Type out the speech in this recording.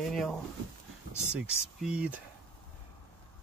Manual, 6-speed.